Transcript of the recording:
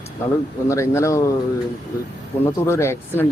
നമ്മൾ ഇന്നലെ കുന്നത്തൂർ ഒരു ആക്സിഡന്റ്.